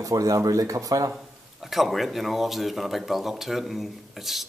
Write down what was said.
For the Irn-Bru League Cup final? I can't wait, you know, obviously there's been a big build up to it and it's